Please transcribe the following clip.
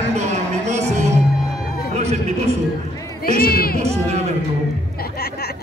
A Mimoso. No es el mimoso, es el esposo de Averno.